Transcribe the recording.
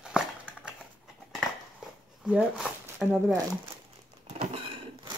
Yep, another bag.